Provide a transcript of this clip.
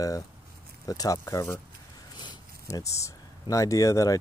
The top cover. It's an idea that I